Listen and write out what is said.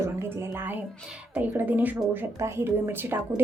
चिरून घेतलेला आहे. तर इकडं दिनेश बघू शकता, हिरवी मिरची टाकू.